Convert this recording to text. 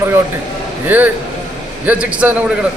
కాబట్టి ఏ చికిత్స అయినా కూడా ఇక్కడ.